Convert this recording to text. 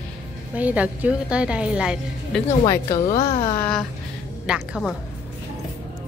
Mấy đợt trước tới đây là đứng ở ngoài cửa đặt không à.